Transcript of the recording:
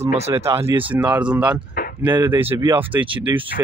Ve tahliyesinin ardından neredeyse bir hafta içinde Yusuf.